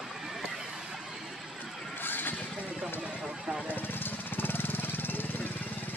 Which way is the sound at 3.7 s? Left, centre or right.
Left.